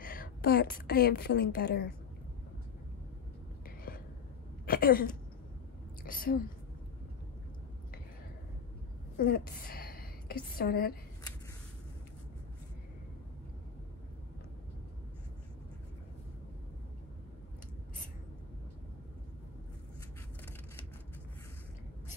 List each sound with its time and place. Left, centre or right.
0.0 s a woman's voice: left
3.6 s whispering: left
4.6 s a woman's voice: left
6.0 s a woman's voice: left
9.1 s a woman's voice: left